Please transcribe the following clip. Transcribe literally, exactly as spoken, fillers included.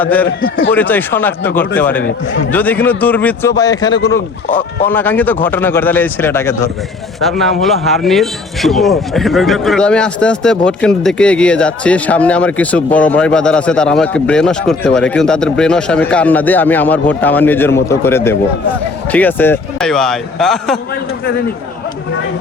তাদের পরিচয় শনাক্ত করতে পারেনি। যদি কোনো দুর্বৃত্ত বা এখানে কোনো অ- অনাকাঙ্ক্ষিত ঘটনা ঘটে, তাহলে এই ছেলেটাকে ধরবে। তার নাম হলো হারনির শুভ। তো আমি আস্তে আস্তে ভোট কেন্দ্রের দিকে এগিয়ে যাচ্ছি। সামনে আমার কিছু বড় ভাই বাদার আছে, তারা আমাকে ব্রেনওয়াশ করতে পারে, কিন্তু তাদের ব্রেনওয়াশ আমি কান্না দিয়ে আমি আমার ভোটটা আমার নিজের মতো করে দেব। ঠিক আছে, ভাই ভাই।